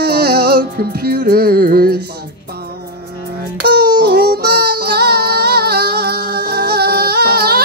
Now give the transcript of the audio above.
Computers. Oh, my life.